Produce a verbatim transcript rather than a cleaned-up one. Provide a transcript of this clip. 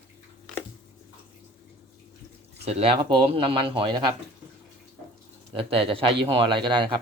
เสร็จแล้วครับผมน้ำมันหอยนะครับ แล้วแต่จะใช้ยี่ห้ออะไรก็ได้นะครับ